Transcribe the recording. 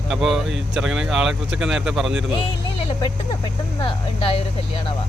അപ്പോൾ ഈ ചെറുക്കനെ ആളെ കുറിച്ചൊക്കെ നേരത്തെ പറഞ്ഞിരുന്നു? ഇല്ല ഇല്ല ഇല്ല, പെട്ടെന്ന് പെട്ടെന്ന് ഉണ്ടായൊരു കല്യാണമാ.